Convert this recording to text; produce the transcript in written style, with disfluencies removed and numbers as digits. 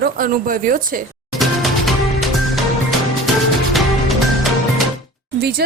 અનુભવ્યો છે. વિજય.